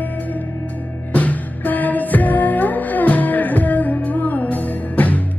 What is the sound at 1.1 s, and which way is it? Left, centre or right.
Music, left.